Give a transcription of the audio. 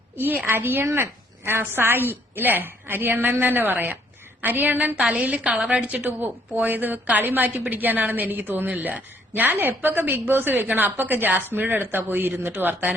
ഈ അരിയണ്ണൻ, സായി അല്ലേ, അരിയണ്ണൻ തന്നെ പറയാം. അരിയണ്ണൻ തലയിൽ കളറടിച്ചിട്ട് പോയത് കളി മാറ്റി പിടിക്കാനാണെന്ന് എനിക്ക് തോന്നുന്നില്ല. ഞാൻ എപ്പൊക്കെ ബിഗ് ബോസ് വെക്കണം അപ്പൊക്കെ ജാസ്മിയുടെ അടുത്താ പോയി ഇരുന്നിട്ട് വർത്താനം.